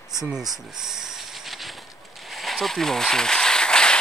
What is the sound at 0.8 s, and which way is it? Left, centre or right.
Train, centre.